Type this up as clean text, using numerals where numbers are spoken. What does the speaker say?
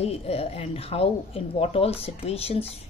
and how, in what all situations.